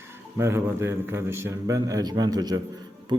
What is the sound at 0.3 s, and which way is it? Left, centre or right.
Speech, centre.